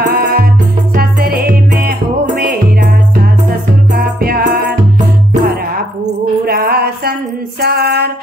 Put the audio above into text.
ससरे में हो मेरा सास ससुर का प्यार, भरा पूरा संसार।